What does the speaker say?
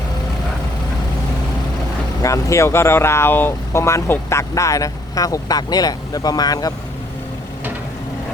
งานเที่ยวก็ราวๆประมาณ 6 ตักได้นะ5-6 ตักนี่แหละโดยประมาณครับ